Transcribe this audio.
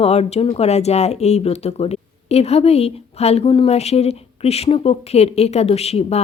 অর্জন করা যায় এই ব্রত করে। এভাবেই ফাল্গুন মাসের কৃষ্ণপক্ষের একাদশী বা